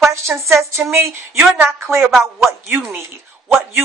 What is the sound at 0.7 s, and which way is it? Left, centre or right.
Speech, right.